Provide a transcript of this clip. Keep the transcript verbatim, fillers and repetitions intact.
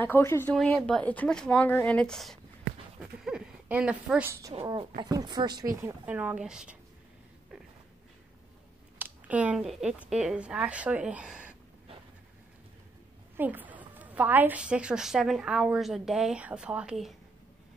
My coach is doing it, but it's much longer, and it's in the first, or I think first week in, in August. And it is actually, I think, five, six, or seven hours a day of hockey.